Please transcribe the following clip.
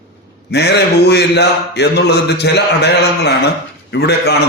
നേരെ പോവുകയില്ല എന്നുള്ളതിന്റെ ചില അടയാളങ്ങളാണ് ഇവിടെ കാണുന്നത്.